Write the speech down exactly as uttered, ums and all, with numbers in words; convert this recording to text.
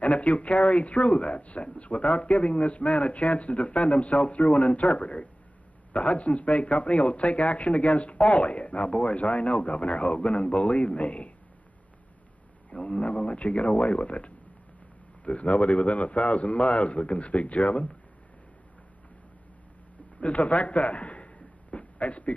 And if you carry through that sentence without giving this man a chance to defend himself through an interpreter, the Hudson's Bay Company will take action against all of you. Now, boys, I know Governor Hogan, and believe me, he'll never let you get away with it. There's nobody within a thousand miles that can speak German. Mister Factor, I speak.